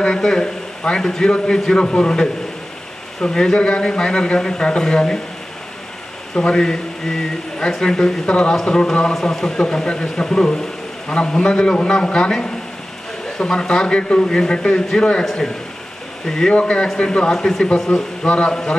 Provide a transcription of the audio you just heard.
అయితే 0.0304 ఉండేది. So major కానీ, మైనర్ కానీ, ఫ్యాటల్ కానీ. సో మరి ఈ యాక్సిడెంట్ ఇతర రాష్ట్ర రోడ్డు రవాణా సంస్థలతో కంపేర్ చేసినప్పుడు మనం ముందంజలో ఉన్నాము. కానీ సో మన టార్గెట్ ఏంటంటే zero accident. So ఏ ఒక్క accident RTC bus ద్వారా.